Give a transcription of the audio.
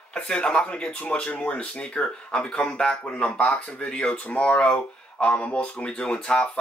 That's it. I'm not going to get too much in more in the sneaker. I'll be coming back with an unboxing video tomorrow. I'm also going to be doing top